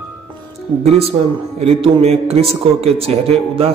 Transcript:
ग्रीष्म ऋतु में कृषकों के चेहरे उदास।